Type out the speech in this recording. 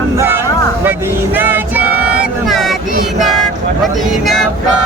Medina জান Medina, Medina.